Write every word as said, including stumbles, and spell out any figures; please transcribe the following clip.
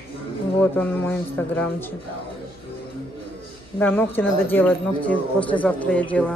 Вот он, мой инстаграмчик. Да, ногти надо делать. Ногти послезавтра я делаю.